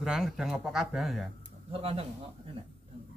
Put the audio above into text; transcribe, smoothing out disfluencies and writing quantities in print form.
Gedang apa kabeh ya? Sor kandang kok enak.